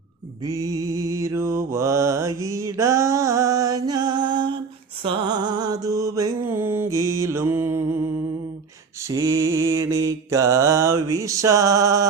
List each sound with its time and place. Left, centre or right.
0.4 s mantra: centre
9.0 s mantra: centre